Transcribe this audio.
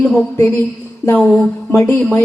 ಹೋಗ್ತೇವಿ ನಾವು ಮಡಿ ಮೈ.